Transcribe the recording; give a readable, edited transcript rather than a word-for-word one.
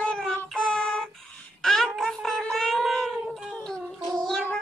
Ako sa mga.